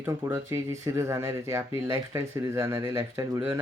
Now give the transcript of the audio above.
इथून पुढची जी सिरीज जाणार आहे ती आपली लाईफस्टाईल सिरीज जाणार आहे, लाईफस्टाईल व्हिडिओ.